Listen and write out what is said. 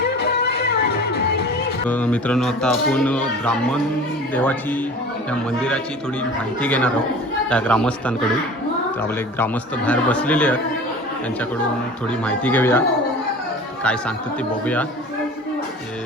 मित्रांनो, आता आपण ब्राह्मण देवाची या मंदिराची थोडी माहिती घेणार आहोत त्या ग्रामस्थांकडून. तर आपले ग्रामस्थ बाहेर बसलेले आहेत, त्यांच्याकडून थोडी माहिती घेऊया, काय सांगतात ते बघूया. हे.